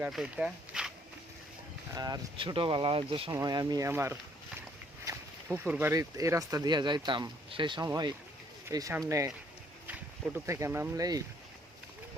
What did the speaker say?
ঘাট এটা। আর ছোটবেলা যে সময় আমি আমার ফুফুর বাড়ির এই রাস্তা দিয়ে যাইতাম, সেই সময় এই সামনে অটো থেকে নামলেই।